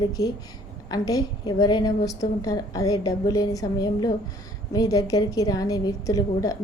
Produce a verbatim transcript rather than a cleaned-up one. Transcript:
అంటే ఎవరైనా వస్తూ ఉంటారు. అదే డబ్బు లేని సమయంలో మీ దగ్గరికి రాని వ్యక్తులు కూడా.